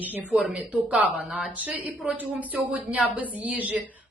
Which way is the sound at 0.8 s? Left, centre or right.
Right.